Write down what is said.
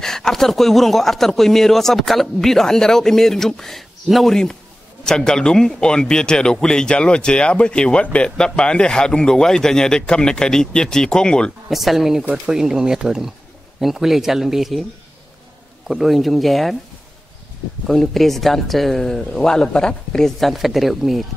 Artat koye wuro ngo, artat koye mairie o, saabu kala mbiɗo hannde rewɓe mairie Ndioum nawrimo. Caggal ɗum, on biyeteeɗo Houleye Diallo, jeyaaɓe e waɗɓe ɗaɓɓaande haa ɗum ɗo waawi dañeede, kam ne kadi ƴetti konngol. Mi salmini gooto fof innde mum, yettoode mum. Min ko Houleye Diallo mbiyetee-mi, ko ɗo e Ndioum jeyaa-mi. Ko mi présidente Waalo Barak, présidente fedde rewɓe mairie.